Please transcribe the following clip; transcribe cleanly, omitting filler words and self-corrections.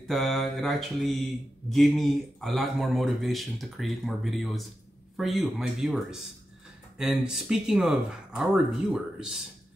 It actually gave me a lot more motivation to create more videos for you, my viewers. And speaking of our viewers,